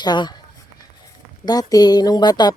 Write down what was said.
Siya. Dati, nung bata.